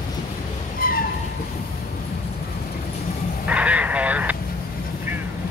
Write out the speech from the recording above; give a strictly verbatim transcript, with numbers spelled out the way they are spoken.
Two, hard. Two.